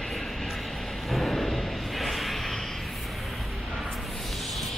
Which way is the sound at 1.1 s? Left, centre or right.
Centre.